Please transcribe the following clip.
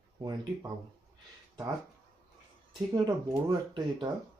Warranty পাবো। তার থেকে একটা বড় একটা যেটা।